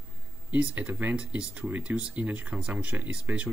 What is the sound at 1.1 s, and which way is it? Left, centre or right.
Speech, centre.